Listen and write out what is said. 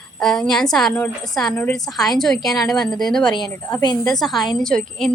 ഞാൻ സാറിനോടൊരു സഹായം ചോദിക്കാനാണ് വന്നതെന്ന് പറയാൻ കേട്ടോ. അപ്പോൾ എന്താ സഹായം എന്ന് ചോദിക്കും.